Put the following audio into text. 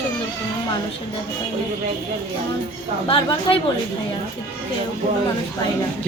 সুন্দর কোনো মানুষের দেখা পাই না। এমন বারবার তাই বলি ভাইয়া, কিন্তু কেউ কোনো মানুষ পাই না।